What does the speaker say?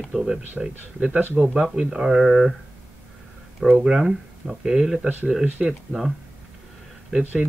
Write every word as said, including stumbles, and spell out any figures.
Two websites. Let us go back with our program. Okay, let us reset, no? Let's say.